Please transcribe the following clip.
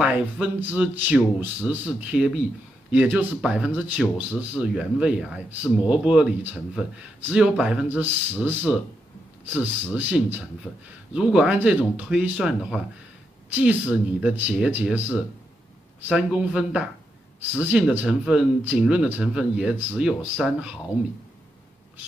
90%是贴壁，也就是90%是原位癌，是磨玻璃成分，只有10%是实性成分。如果按这种推算的话，即使你的结节是3公分大，实性的成分、浸润的成分也只有3毫米。